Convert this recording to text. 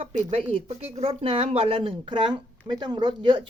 ก็ปิดไว้อีกป้ากิ๊กรดน้ำวันละหนึ่งครั้ง ไม่ต้องรดเยอะ